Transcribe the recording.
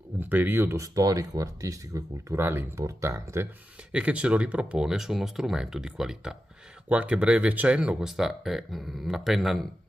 Un periodo storico, artistico e culturale importante e che ce lo ripropone su uno strumento di qualità. Qualche breve cenno: questa è una penna.